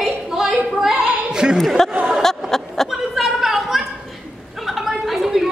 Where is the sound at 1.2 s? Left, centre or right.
Centre.